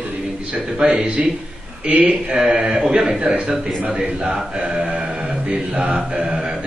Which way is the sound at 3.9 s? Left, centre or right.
Right.